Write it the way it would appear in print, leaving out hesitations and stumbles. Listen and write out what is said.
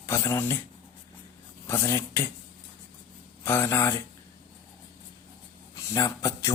11, 18, 16, 41.